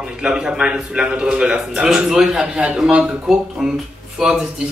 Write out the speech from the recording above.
Ich glaube, ich habe meine zu lange drin gelassen damals. Zwischendurch habe ich halt immer geguckt und vorsichtig